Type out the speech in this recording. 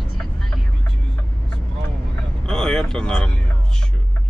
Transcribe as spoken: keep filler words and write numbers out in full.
Любители с правого ряда. Ну, это нормально. Чё.